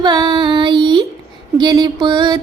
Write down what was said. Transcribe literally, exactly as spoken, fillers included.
बाई गेली प.